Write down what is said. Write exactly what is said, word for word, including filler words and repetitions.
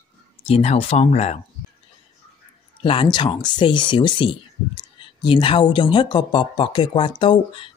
然後放涼，冷藏四小時。然後用一個薄薄嘅刮刀。